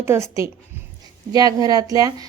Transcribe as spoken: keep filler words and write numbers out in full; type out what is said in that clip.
असते. ज्या घरातल्या.